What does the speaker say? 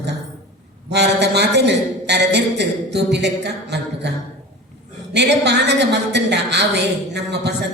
ಭಾರತ ಮಾತೆನು ತರದೆರ್ತು ತೂಪಿಲೆಕ್ಕ ಮಲ್ಪುಗ. ನೆನೆಪಾನಗ ಮಲ್ತಂಡ ಆವೇ ನಮ್ಮ.